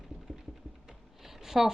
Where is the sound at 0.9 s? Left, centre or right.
Centre.